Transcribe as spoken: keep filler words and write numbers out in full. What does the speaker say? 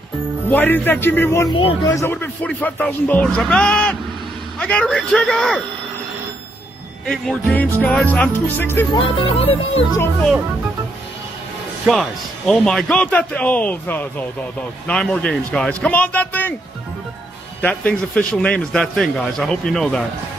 Why didn't that give me one more, guys? That would have been forty-five thousand dollars. I'm mad! I got a retrigger! Eight more games, guys. I'm two sixty-four. I'm at a hundred dollars so far. Guys, oh my God, that thing. Oh, no, no, no, no. Nine more games, guys. Come on, that thing. That thing's official name is that thing, guys. I hope you know that.